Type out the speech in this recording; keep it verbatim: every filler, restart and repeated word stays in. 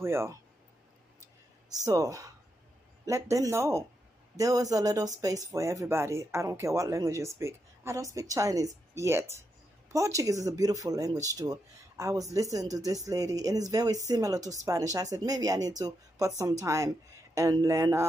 Creole. So let them know there was a little space for everybody. I don't care what language you speak. I don't speak Chinese yet. Portuguese is a beautiful language too. I was listening to this lady and it's very similar to Spanish. I said maybe I need to put some time and learn.